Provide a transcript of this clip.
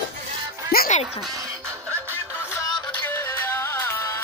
ना करे।